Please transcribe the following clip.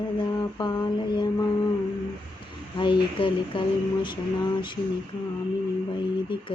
సదా పాలయ మాం. ఐ కలి కల్మషనాశిని కామిని వైదిక.